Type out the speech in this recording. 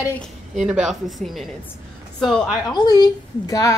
In about 15 minutes. So I only got